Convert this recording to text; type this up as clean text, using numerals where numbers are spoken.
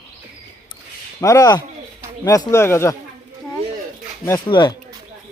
মারা ম্যাচ লয় গা, যা ম্যাচ লয়।